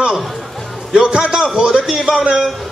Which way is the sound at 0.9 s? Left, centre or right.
Centre.